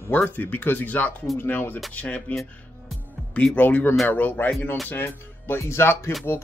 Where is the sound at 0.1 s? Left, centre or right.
Left.